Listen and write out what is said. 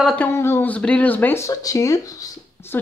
Ela tem uns brilhos bem sutis.